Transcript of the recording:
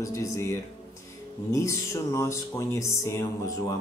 Dizer: nisso nós conhecemos o